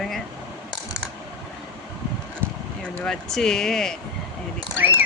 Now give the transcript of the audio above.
இப்படி வச்சு இப்படி.